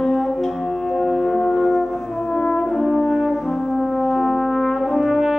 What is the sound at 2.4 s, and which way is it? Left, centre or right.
French horn, centre.